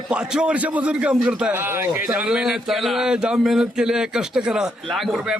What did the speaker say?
पाचव्या वर्षापासून काम करताय. चांगलं आहे, चांगलं आहे. जाम मेहनत केली आहे, कष्ट करा. लाख रुपये.